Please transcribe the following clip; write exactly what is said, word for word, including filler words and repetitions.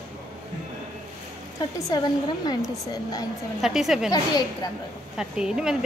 Thirty seven gram ninety nine seven Thirty seven? Thirty eight gram ରହିବ। Thirty eight ମାନେ।